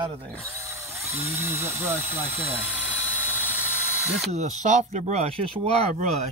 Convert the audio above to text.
Out of there. You can use that brush like that. This is a softer brush. It's a wire brush.